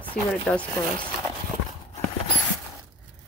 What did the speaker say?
See what it does for us.